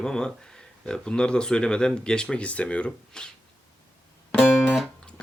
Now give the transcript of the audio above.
Ama bunları da söylemeden geçmek istemiyorum.